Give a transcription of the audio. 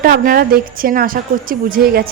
আপনারা দেখছেন, আশা করছি বুঝেই গেছেন।